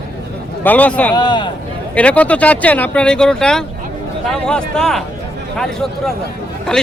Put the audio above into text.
ভালো আছেন? এটা কত চাচ্ছেন আপনার এই গরুটা? দাম সস্তা, খালি 70,000। খালি।